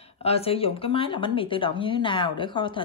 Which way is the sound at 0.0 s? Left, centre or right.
Centre.